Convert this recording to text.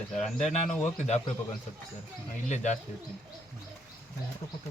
Sir. ಅಂದರೆ ನಾನು ಹೋಗ್ತಿದ್ದೆ ಅಪರೂಪಕ್ಕೆ ಒಂದು ಸ್ವಲ್ಪ ಸರ್, ಇಲ್ಲೇ ಜಾಸ್ತಿ ಇರ್ತಿದ್ದೆ.